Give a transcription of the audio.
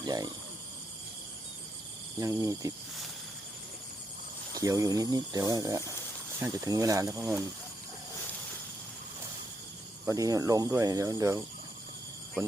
ใหญ่ ยังมีติด เขียวอยู่นิดๆแต่ว่าก็ น่าจะถึงเวลาแล้วเพราะมัน พอดีลมด้วยเดี๋ยว ฝน